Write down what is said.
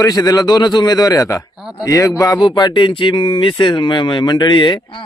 परिषदेला दोनच उमेदवार आहे आता. एक बाबू पाटीलची मिसेस मंडळी आहे.